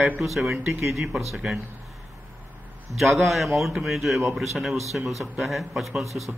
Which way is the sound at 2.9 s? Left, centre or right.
Centre.